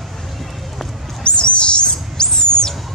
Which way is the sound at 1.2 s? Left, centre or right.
Left.